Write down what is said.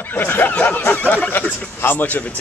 How much of a